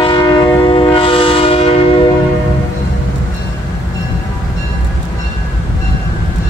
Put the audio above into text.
(no speech)